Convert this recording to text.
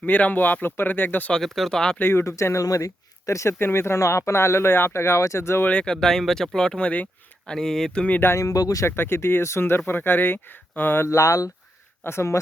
मी रामभाऊ आपलं परत एकदा स्वागत करतो आपल्या यूट्यूब चॅनलमध्ये. तर शेतकरी मित्रांनो, आपण आलेलो आहे आपल्या गावाच्या जवळ एका डाळिंबाच्या प्लॉटमध्ये आणि तुम्ही डाळिंब बघू शकता किती सुंदर प्रकारे लाल असं मस्त.